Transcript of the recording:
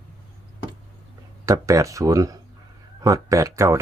แต่ 80 ฮอด 89